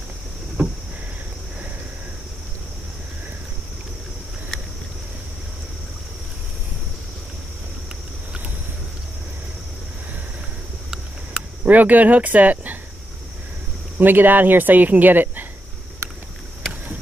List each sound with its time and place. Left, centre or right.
11.6 s speech: right
13.9 s speech: right